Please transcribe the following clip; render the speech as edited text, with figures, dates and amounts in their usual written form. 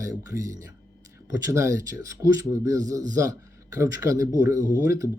В Україні. Починаючи з Кучми, бо я за Кравчука не буду говорити, бо